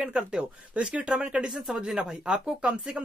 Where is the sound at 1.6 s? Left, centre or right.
Centre.